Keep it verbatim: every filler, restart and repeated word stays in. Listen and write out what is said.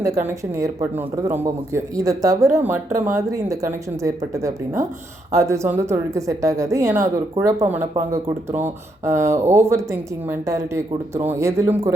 இந்த கனெக்ஷன் ஏற்படணுன்றது ரொம்ப முக்கியம். இதை தவிர மற்ற மாதிரி இந்த கனெக்ஷன்ஸ் ஏற்பட்டது அப்படின்னா அது சொந்த தொழிலுக்கு செட் ஆகாது. ஏன்னா அது ஒரு குழப்ப மனப்பாங்க கொடுத்துரும், ஓவர் திங்கிங் மென்டாலிட்டியை கொடுத்துரும், எதிலும் குறை.